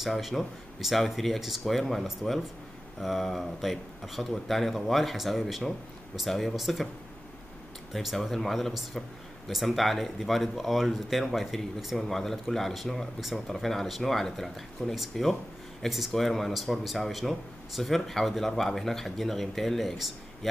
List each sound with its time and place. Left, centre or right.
0.0 s a man's voice: centre
7.9 s a man's voice: centre